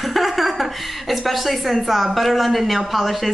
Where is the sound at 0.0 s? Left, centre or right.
Centre.